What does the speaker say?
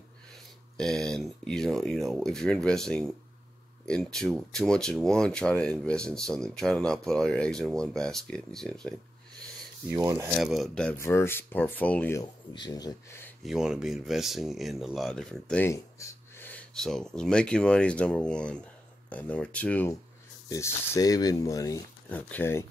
And you don't, if you're investing into too much in one, try to invest in something. Try to not put all your eggs in one basket. You see what I'm saying? You want to have a diverse portfolio. You see what I'm saying? You want to be investing in a lot of different things. So making money is number one. And number two is saving money. Okay.